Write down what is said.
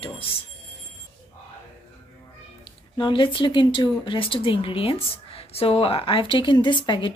Now let's look into rest of the ingredients. So I've taken this spaghetti.